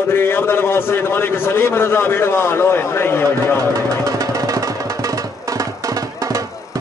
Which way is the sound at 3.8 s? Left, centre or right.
Right.